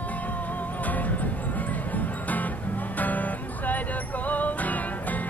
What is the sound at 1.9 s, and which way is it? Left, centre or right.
Music, left.